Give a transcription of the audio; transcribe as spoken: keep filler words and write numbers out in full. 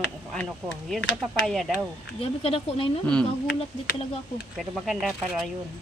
Ano ko, yun sa papaya daw. Grabe kadako na yun, no? Hmm. Nagkagulat di talaga ako. Pero maganda pala yun.